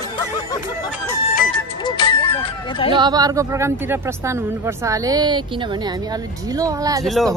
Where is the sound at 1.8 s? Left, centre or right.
Centre.